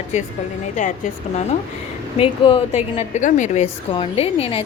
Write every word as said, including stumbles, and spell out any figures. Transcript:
చేసుకోవాలి. నేనైతే యాడ్ చేసుకున్నాను, మీకు తగినట్టుగా మీరు వేసుకోండి. నేనైతే.